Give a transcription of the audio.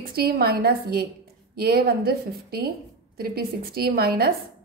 60 minus A, A வந்து 50, திருப்பி 60 minus.